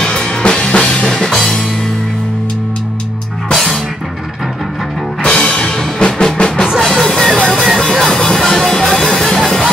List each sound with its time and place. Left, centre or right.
0.0 s drum kit: left
1.1 s music: centre
5.2 s music: left
6.8 s music: centre
8.0 s music: centre